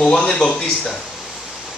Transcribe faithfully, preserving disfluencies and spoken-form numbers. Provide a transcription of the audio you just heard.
Juan el Bautista.